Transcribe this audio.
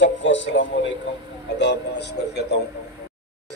सबको अस्सलाम वालेकुम, आदाब, नमस्कार कहता हूँ।